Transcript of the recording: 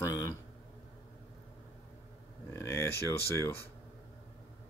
From and ask yourself,